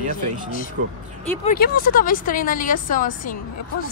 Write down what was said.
Minha frente, ninguém ficou. E por que você tava estranho na ligação assim? Eu posso